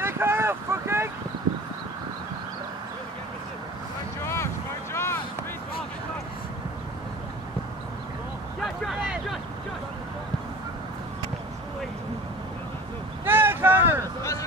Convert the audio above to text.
Yeah, Connor!